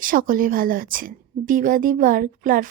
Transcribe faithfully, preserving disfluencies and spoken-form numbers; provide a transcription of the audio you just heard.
সকলে ভালো আছেন। বিবাদী বার্গ।